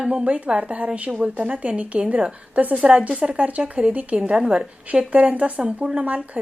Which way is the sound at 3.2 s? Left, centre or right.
Right.